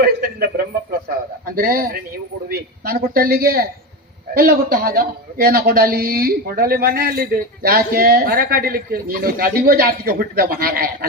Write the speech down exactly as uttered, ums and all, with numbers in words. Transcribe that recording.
ಪುರೋಹಿತರಿಂದ ಬ್ರಹ್ಮ ಪ್ರಸಾದ. ಅಂದ್ರೆ? ಅಂದ್ರೆ ನೀವು ಕೊಡುವಿ. ನಾನು ಕೊಟ್ಟಲ್ಲಿಗೆ ಎಲ್ಲ ಕೊಟ್ಟ ಹಾಗ ಏನ ಕೊಡಲಿ? ಕೊಡಲಿ ಮನೆಯಲ್ಲಿದೆ. ಯಾಕೆ? ಮರ ಕಡಿಲಿಕ್ಕೆ. ನೀನು ಕಡಿಯುವ ಜಾತಿಗೆ ಹುಟ್ಟಿದ ಮಹಾರಾಯ.